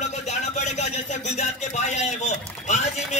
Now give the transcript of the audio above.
को जाना पड़ेगा, जैसे गुजरात के भाई आए वो आज ही मैं।